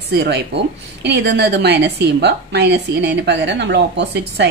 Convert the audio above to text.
0 ആയി പോകും. ഇനി ഇതൊന്ന് ഇത് മൈനസ് ചെയ്യുമ്പോൾ, മൈനസ് ചെയ്യുന്നതിന് പകരം നമ്മൾ ഓപ്പോസിറ്റ്.